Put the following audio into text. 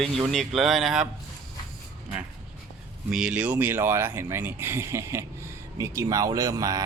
ยูนิคเลยนะครับ มีริ้วมีรอยแล้วเห็นไหมนี่ มิกกี้เมาส์เริ่มมา